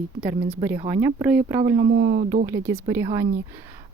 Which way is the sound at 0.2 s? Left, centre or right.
Centre.